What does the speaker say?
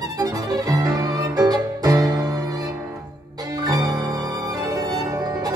(no speech)